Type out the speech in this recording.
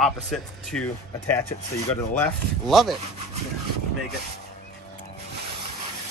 Opposite to attach it, so you go to the left. Love it. Make it.